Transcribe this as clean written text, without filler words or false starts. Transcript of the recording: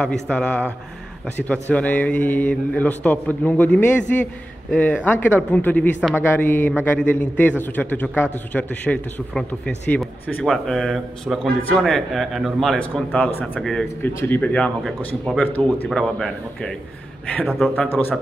Vista la situazione, lo stop lungo di mesi, anche dal punto di vista magari dell'intesa su certe giocate, su certe scelte, sul fronte offensivo. Sì, guarda, sulla condizione è normale, è scontato, senza che ci ripetiamo che è così un po' per tutti, però va bene, ok. Tanto lo sappiamo.